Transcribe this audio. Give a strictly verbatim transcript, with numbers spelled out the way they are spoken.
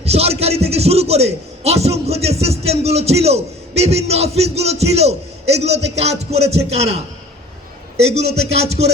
সরকারি থেকে শুরু করে অসংখ্য যে সিস্টেমগুলো ছিল, বিভিন্ন অফিসগুলো ছিল, এগুলোতে কাজ করেছে কারা? এগুলোতে কাজ করে।